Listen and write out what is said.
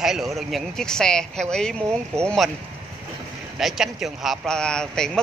Thể lựa được những chiếc xe theo ý muốn của mình để tránh trường hợp là tiền mất.